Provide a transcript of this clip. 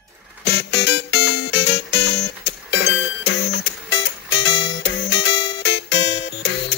(no speech)